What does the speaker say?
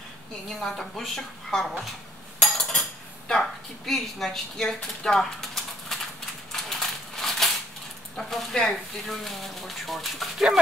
Не, не надо больше, хорош. Так, теперь, значит, я сюда добавляю зеленый лучочек. Прямо.